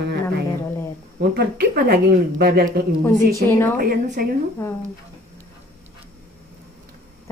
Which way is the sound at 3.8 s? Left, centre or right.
Right.